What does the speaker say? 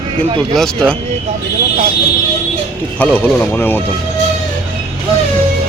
কিন্তু গ্লাসটা ঠিক ভালো হলো না মনের মতন।